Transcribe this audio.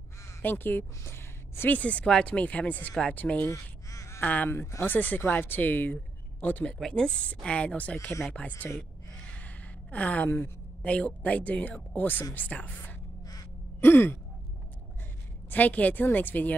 Thank you. So please subscribe to me if you haven't subscribed to me. Also subscribe to Ultimate Greatness and also Kevmagpies too. They do awesome stuff. Take care till the next video.